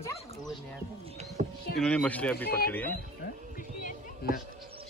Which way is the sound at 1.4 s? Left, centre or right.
Right.